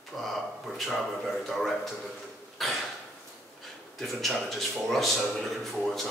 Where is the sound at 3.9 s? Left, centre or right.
Centre.